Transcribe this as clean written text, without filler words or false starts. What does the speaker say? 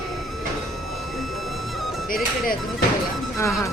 ಬೇರೆ ಕಡೆ ಅದನ್ನು ಕೊಡಲ್ಲ. ಹಾಂ.